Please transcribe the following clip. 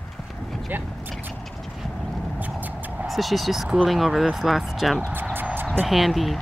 Yeah. So she's just schooling over this last jump. The handy